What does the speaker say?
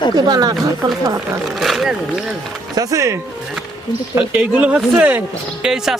চাচি, এইগুলো হচ্ছে এই।